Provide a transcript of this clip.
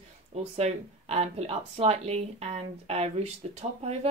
Also pull it up slightly and ruche the top over.